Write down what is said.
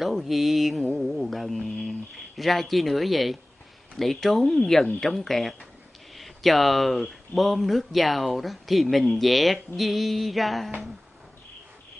Đố gì ngu đần. Ra chi nữa vậy? Để trốn dần trong kẹt. Chờ bom nước vào đó thì mình dẹt di ra.